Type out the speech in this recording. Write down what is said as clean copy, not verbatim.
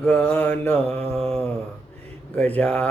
Gaja.